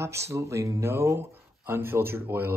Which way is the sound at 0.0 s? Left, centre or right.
Right.